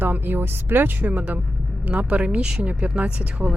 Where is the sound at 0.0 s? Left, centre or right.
Right.